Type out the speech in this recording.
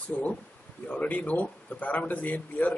So we already know the parameters A and B are